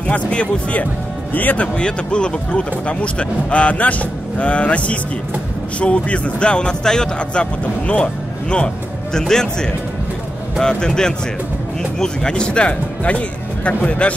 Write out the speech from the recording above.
В Москве, в Уфе. И это было бы круто, потому что наш российский шоу-бизнес, да, он отстает от западного, но тенденции музыки, они всегда, они как бы даже.